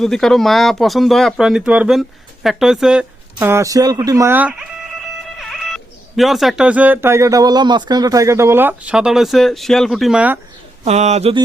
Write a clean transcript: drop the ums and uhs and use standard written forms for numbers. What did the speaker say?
যদি কারো মায়া পছন্দ হয় আপনারা নিতে পারবেন। একটা হচ্ছে শিয়ালকুটি মায়া ভিউয়ার্স, একটা হচ্ছে টাইগার ডাবলা, মাঝখানে টাইগার ডাবলা, সাদা হচ্ছে শিয়ালকুটি মায়া। যদি